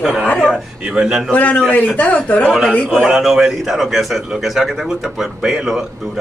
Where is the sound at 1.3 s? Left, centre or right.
Left.